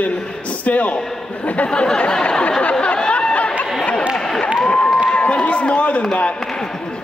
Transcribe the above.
Still. But he's more than that.